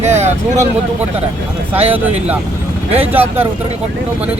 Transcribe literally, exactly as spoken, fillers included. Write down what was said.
ನೂರೊಂದು ಮುದ್ದು ಕೊಡ್ತಾರೆ, ಆದರೆ ಸಾಯೋದು ಇಲ್ಲ. ಬೇಜವಾಬ್ದಾರಿ ಉತ್ತರಗಳು ಕೊಟ್ಬಿಟ್ಟು ಮನೆಗೆ.